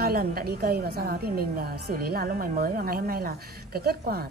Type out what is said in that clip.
Hai lần đã đi cây và sau đó thì mình xử lý làm lông mày mới, và ngày hôm nay là cái kết quả.